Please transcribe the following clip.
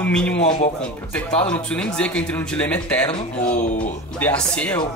No mínimo uma boa compra. Teclado, não preciso nem dizer que eu entrei num dilema eterno. O DAC eu